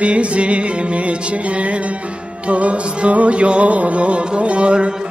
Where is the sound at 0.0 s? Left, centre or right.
Right.